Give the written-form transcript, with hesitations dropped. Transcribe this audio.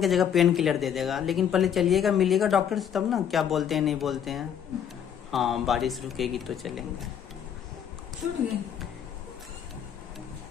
की जगह pain killer दे देगा, लेकिन पहले चलिएगा मिलिएगा डॉक्टर से तब ना, क्या बोलते हैं नहीं बोलते हैं। हाँ बारिश रुकेगी तो चलेंगे। छूट गई।